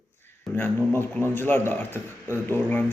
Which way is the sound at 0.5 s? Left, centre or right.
Left.